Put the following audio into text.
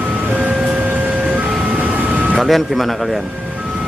Kalian gimana kalian?